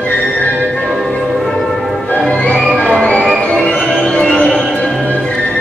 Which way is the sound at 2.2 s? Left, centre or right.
Centre.